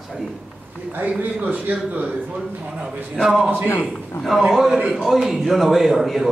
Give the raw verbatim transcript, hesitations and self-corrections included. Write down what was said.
Salir. ¿Hay riesgo cierto de default? No, no, no, sí. No, hoy, hoy yo no veo riesgo.